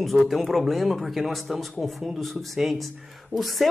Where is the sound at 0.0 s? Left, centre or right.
Centre.